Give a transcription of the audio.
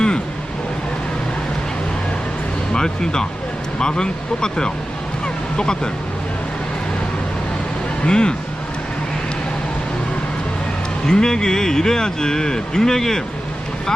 맛있습니다. 맛은 똑같아요. 똑같아. 빅맥이 이래야지. 빅맥이.